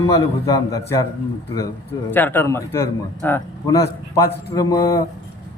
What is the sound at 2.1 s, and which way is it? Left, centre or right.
Speech, centre.